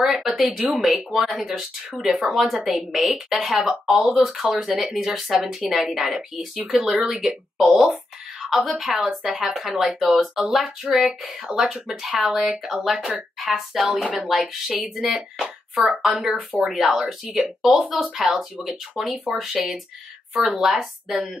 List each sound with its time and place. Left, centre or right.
0.0 s speech: centre
17.6 s speech: centre